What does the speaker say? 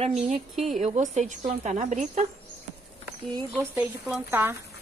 Pra mim aqui, eu gostei de plantar na brita e gostei de plantar.